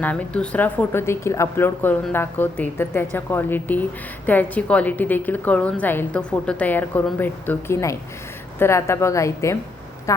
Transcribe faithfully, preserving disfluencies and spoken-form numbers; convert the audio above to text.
मी दुसरा फोटो देखील अपलोड करून दाखवते, तर त्याच्या क्वालिटी त्याची क्वालिटी देखील कळून जाईल, तो फोटो तयार करून भेटतो की नाही. तर आता बघा इथे.